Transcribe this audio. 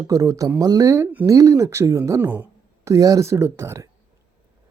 ತಮ್ಮಲ್ಲೇ ನೀಲಿನಕ್ಷೆಯೊಂದನ್ನು ತಯಾರಿಸಿಡುತ್ತಾರೆ.